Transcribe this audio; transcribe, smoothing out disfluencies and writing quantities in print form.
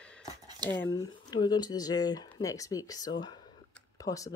We're going to the zoo next week, so possibly.